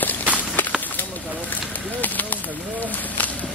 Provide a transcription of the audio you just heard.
Entramos en calor. Ya entramos en calor.